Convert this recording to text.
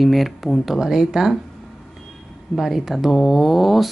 Primer punto vareta, vareta 2.